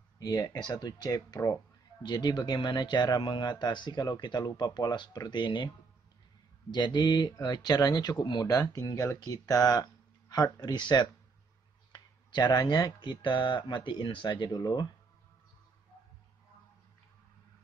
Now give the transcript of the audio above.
Iya, S1C Pro. Jadi bagaimana cara mengatasi kalau kita lupa pola seperti ini? Jadi caranya cukup mudah, tinggal kita hard reset. Caranya kita matiin saja dulu.